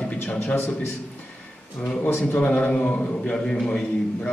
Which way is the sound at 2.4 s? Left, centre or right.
Left.